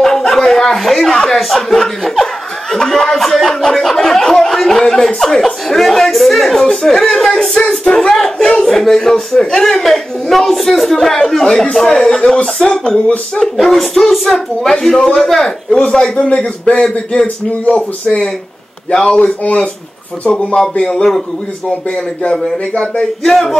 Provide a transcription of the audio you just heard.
Way. I hated that shit in the beginning. You know what I'm saying? When it caught me, It didn't make sense. It didn't make sense. No sense. It didn't make sense to rap music. It didn't make no sense. It didn't make no sense to rap music. Like you said, it was simple. It was simple. It was too simple. Like you know what? It was like them niggas banned against New York for saying, y'all always on us for talking about being lyrical. We just gonna band together. And they got they. Yeah, but.